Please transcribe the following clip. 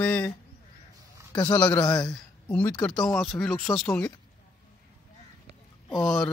में कैसा लग रहा है? उम्मीद करता हूँ आप सभी लोग स्वस्थ होंगे। और।